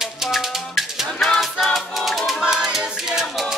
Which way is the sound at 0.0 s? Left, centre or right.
Centre.